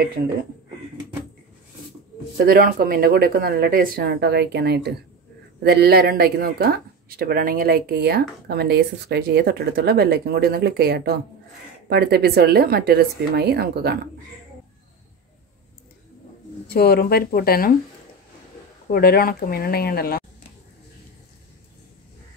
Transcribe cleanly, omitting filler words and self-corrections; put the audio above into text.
ആയിട്ടുണ്ട്. ഇതൊരു ഉണക്കമീന്റെ കൂടെയൊക്കെ നല്ല ടേസ്റ്റാണ് കേട്ടോ കഴിക്കാനായിട്ട്. അതെല്ലാവരും ഉണ്ടാക്കി നോക്കുക. ഇഷ്ടപ്പെടുകയാണെങ്കിൽ ലൈക്ക് ചെയ്യുക, കമൻറ്റ് ചെയ്യുക, സബ്സ്ക്രൈബ് ചെയ്യുക. തൊട്ടടുത്തുള്ള ബെല്ലൈക്കൻ കൂടി ഒന്ന് ക്ലിക്ക് ചെയ്യാം കേട്ടോ. അപ്പോൾ അടുത്ത എപ്പിസോഡിൽ മറ്റൊരു റെസിപ്പിയുമായി നമുക്ക് കാണാം. ചോറും പരിപ്പൂട്ടാനും കൂടെ ഒരു ഉണക്കമീനുണ്ടെങ്കിൽ ഉണ്ടല്ലോ.